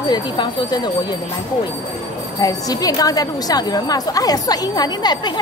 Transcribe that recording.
挥的地方，说真的，我演的蛮过瘾的。哎，即便刚刚在路上有人骂说：“哎呀，帅英啊，你那变。”